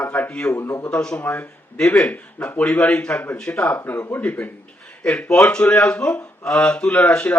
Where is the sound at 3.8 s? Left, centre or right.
Left.